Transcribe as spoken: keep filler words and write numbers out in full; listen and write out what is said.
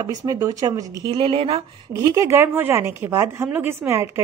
अब इसमें दो चम्मच घी ले लेना। घी के गर्म हो जाने के बाद हम लोग इसमें ऐड कर।